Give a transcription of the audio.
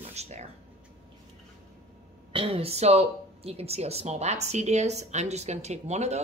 Much there. So you can see how small that seed is. I'm just going to take one of those.